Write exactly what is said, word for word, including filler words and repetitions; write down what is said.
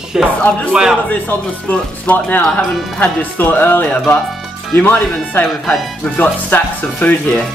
I've just wow. thought of this on the spot, spot now. I haven't had this thought earlier, but you might even say we've had we've got stacks of food here.